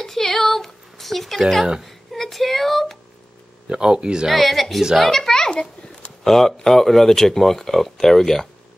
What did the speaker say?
Tube. He's gonna go in the tube. Oh, he's out. No, he isn't. He's out. Going to get bread. Oh, another chipmunk. Oh, there we go.